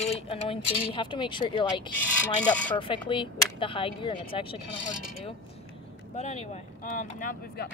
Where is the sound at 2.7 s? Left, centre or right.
Centre.